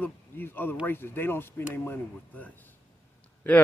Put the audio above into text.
These other races, they don't spend their money with us. Yeah.